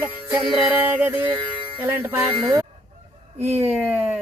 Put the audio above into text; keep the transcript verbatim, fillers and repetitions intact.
చంద్రరాగది ఇలాంటి పాటలు. ఈ.